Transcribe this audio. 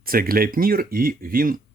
Це Гляйпнір, і він.